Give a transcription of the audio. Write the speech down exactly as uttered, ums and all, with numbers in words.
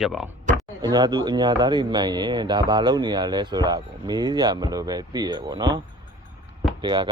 ကြပါဦး။ အညာသူအညာသားတွေမှန်ရင်ဒါဘာလုပ်နေရလဲဆိုတာကိုမေးစရာမလိုပဲသိရပေါ့နော်။တရားက။